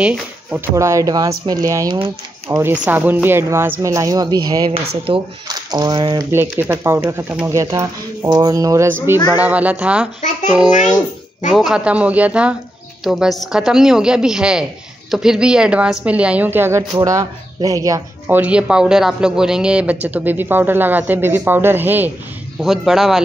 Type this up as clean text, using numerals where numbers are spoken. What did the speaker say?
और थोड़ा एडवांस में ले आई हूँ। और ये साबुन भी एडवांस में लाई हूँ, अभी है वैसे तो। और black pepper powder ख़त्म हो गया था और नोरस भी बड़ा वाला था तो वो ख़त्म हो गया था, तो बस ख़त्म नहीं हो गया, अभी है तो फिर भी ये एडवांस में ले आई हूँ कि अगर थोड़ा रह गया। और ये पाउडर आप लोग बोलेंगे बच्चे तो बेबी पाउडर लगाते हैं, बेबी पाउडर है बहुत बड़ा वाला।